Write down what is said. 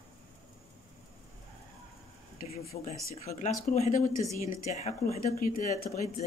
نديرو فوقها sucre glace، كل وحده والتزيين تاعها، كل وحده كي تبغي.